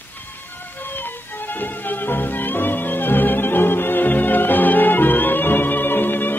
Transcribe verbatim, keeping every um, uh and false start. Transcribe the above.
(no speech)